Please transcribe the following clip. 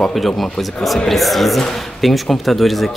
Cópia de alguma coisa que você precise. Tem os computadores aqui.